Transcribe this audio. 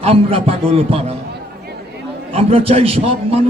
আমরা পাগল পাড়া। আমরা চাই সব মানুষ।